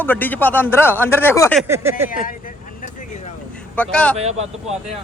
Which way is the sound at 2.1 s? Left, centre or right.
Left.